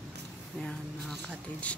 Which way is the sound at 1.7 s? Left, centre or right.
Centre.